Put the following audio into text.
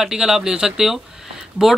Article आप ले सकते हो। बॉर्डर।